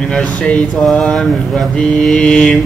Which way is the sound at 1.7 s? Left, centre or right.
Centre.